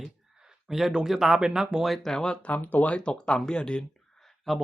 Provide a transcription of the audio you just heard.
ไม่ใช่ดวงชะตาเป็นนักมวย แต่ว่าทำตัวให้ตกต่ำเบี้ยดิน